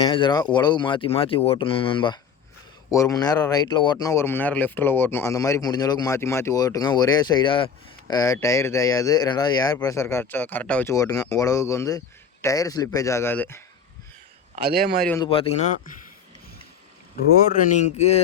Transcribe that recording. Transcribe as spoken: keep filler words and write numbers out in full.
மேஜராக உழவு மாற்றி மாற்றி ஓட்டணும் நண்பா. ஒரு மணி நேரம் ரைட்டில் ஓட்டினா ஒரு மணி நேரம் லெஃப்ட்டில் ஓட்டணும். அந்த மாதிரி முடிஞ்ச அளவுக்கு மாற்றி மாற்றி ஓட்டுங்க. ஒரே சைடாக டயர் தேயாது. ரெண்டாவது ஏர் ப்ரெஷர் கரெக்டாக கரெக்டாக வச்சு ஓட்டுங்க. உழவுக்கு வந்து டயர் ஸ்லிப்பேஜ் ஆகாது. அதே மாதிரி வந்து பார்த்திங்கன்னா ரோடு ரன்னிங்க்கு.